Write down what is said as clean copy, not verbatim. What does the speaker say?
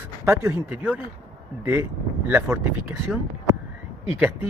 Patios interiores de la fortificación y castillo.